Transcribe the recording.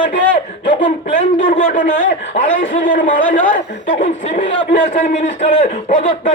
যখন প্লেন দুর্ঘটনায় 250 জন মারা যায়, তখন সিভিল এভিয়েশন মিনিস্টারের পদত্যাগ।